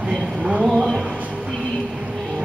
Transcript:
There's more to see.